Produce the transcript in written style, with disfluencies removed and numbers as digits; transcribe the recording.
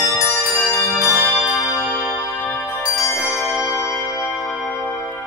(no speech)